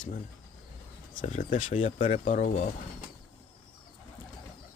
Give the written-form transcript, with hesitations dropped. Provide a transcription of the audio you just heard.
Мене. Це вже те, що я перепарував.